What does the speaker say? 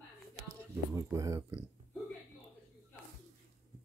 But look what happened.